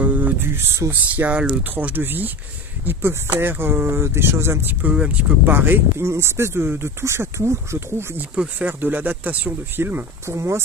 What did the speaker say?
du social tranche de vie. Il peut faire des choses un petit peu barrées. Une espèce de touche à tout, je trouve. Il peut faire de l'adaptation de films. Pour moi,